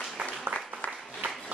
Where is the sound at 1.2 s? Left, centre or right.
Right.